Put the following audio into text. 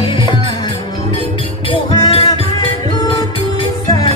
Muhammad utusan.